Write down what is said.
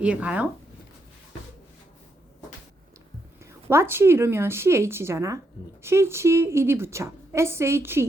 이해 가요? Watch 이러면 ch잖아. ch ed 붙여.